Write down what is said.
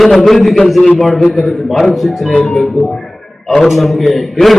ಏನು ಅಭಿವೃದ್ಧಿ ಕೆಲಸಗಳು ಮಾಡಬೇಕು, ಅದಕ್ಕೆ ಮಾರ್ಗಸೂಚನೆ ಇರಬೇಕು. ಅವ್ರು ನಮಗೆ ಹೇಳಿ.